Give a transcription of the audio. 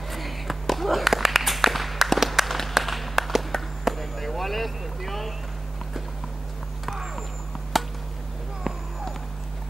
30 iguales, cuestión.